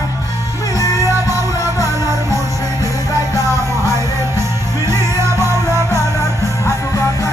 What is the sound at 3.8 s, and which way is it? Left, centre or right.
Music, right.